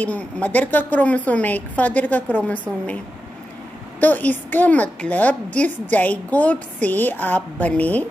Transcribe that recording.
Mother का chromosome है, एक फादर का क्रोमोसोम है। तो इसका मतलब जिस जाइगोट से आप बने